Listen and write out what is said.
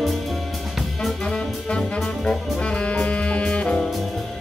(no speech)